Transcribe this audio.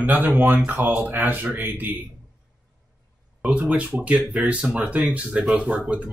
Another one called AzureAD. Both of which will get very similar things because they both work with the